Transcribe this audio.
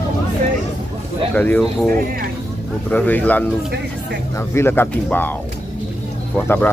Qualquer dia eu vou outra vez lá na Vila Catimbau. Forte abraço.